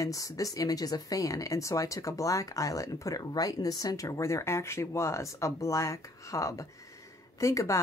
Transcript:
And so this image is a fan, and so I took a black eyelet and put it right in the center where there actually was a black hub. Think about